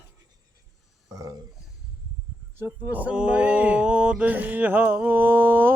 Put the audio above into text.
સતવસનભાઈ. ઓ દેવી હારો.